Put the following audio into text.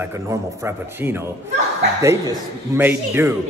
Like a normal Frappuccino. They just made do.